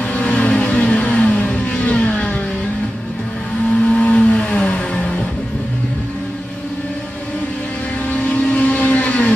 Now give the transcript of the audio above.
(no speech)